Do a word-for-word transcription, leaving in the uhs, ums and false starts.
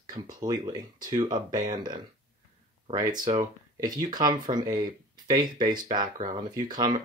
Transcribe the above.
completely, to abandon, right? So if you come from a faith-based background, if you come